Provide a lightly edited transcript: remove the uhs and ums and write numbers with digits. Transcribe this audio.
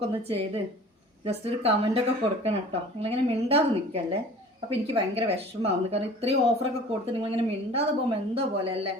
ഒന്ന് ചെയ്ത് ജസ്റ്റ് ഒരു കമന്റൊക്കെ കൊടുക്കണം കേട്ടോ. നിങ്ങളിങ്ങനെ മിണ്ടാതെ നിൽക്കല്ലേ, അപ്പോൾ എനിക്ക് ഭയങ്കര വിഷമാവുന്നു. കാരണം ഇത്രയും ഓഫറൊക്കെ കൊടുത്ത് നിങ്ങളിങ്ങനെ മിണ്ടാതെ പോകുമ്പോൾ എന്തോ പോലെ അല്ലേ.